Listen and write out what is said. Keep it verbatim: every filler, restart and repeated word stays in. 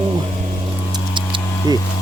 พี่